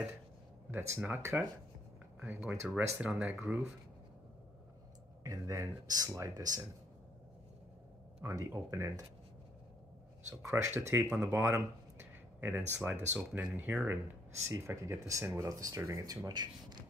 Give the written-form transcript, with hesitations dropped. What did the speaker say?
That's not cut. I'm going to rest it on that groove and then slide this in on the open end. So crush the tape on the bottom and then slide this open end in here and see if I can get this in without disturbing it too much.